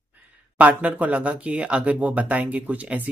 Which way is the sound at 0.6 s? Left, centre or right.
Right.